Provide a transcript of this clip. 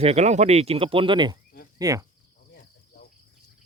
เถกำลังพอดีกินกับปนตัวนี้เนี่ย